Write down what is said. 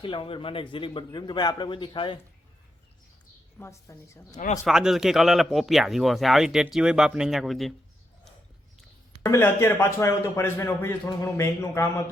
મને એક જીરીક બટકું, કેમ કે ભાઈ આપણે કોઈ દી ખાય. મસ્ત ની છે. આનો સ્વાદ જ કંઈક અલગ અલગ પોપિયા જેવો છે. આવી ટેટકી હોય બાપને અહીંયા કોઈ દી. ફેમિલી, અત્યારે પાછો આવ્યો તો પરેશભાઈ ઓફિસે, થોડું ઘણું બેંકનું કામ હતું.